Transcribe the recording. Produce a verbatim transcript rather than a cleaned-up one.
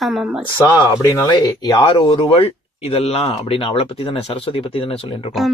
சா அப்படின்னாலே யார் ஒருவள் இதெல்லாம் அப்படின்னு அவளை பத்தி தானே, சரஸ்வதி பத்தி தானே சொல்லிட்டு இருக்கோம்.